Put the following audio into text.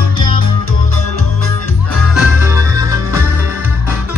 Todos los instantes.